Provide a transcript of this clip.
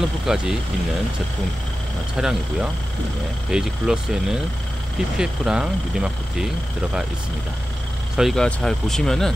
선루프까지 있는 제품 차량이고요. 네, 베이직 플러스에는 PPF랑 유리막 코팅 들어가 있습니다. 저희가 잘 보시면은